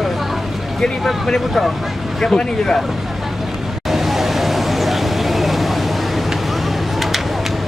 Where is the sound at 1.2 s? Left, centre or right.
Centre.